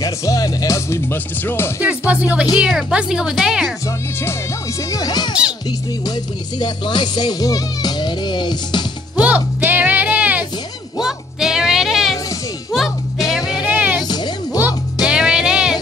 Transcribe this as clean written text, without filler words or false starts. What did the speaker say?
Got a fly in the house we must destroy. There's buzzing over here, buzzing over there. He's on your chair, now he's in your hair. These three words, when you see that fly, say whoop, there it is. Whoop, there it is. Whoop, there it is. Whoop, there it is. Whoop, there it is.